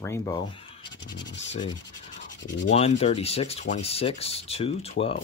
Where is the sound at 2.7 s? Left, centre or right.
Centre.